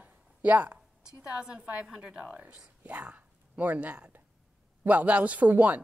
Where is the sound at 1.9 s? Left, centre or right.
Centre.